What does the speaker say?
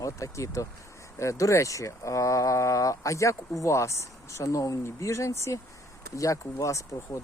Отакі то. До речі, а як у вас, шановні біженці, як у вас проходить?